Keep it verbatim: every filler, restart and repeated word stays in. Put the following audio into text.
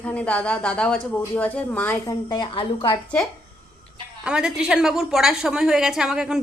এখানে দাদা দাদাও আছে, বৌদিও আছে, মা এখানটায় আলু কাটছে। আমাদের ত্রিশান বাবুর পড়ার সময় হয়ে গেছে, আমাকে এখন।